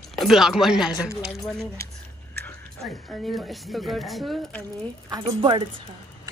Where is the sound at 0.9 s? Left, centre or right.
Centre.